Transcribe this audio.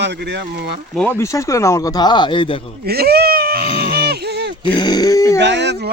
মামা বিশ্বাস করে না আমার কথা, এই দেখো। গাইস।